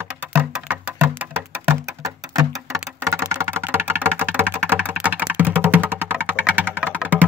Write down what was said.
My phone run out.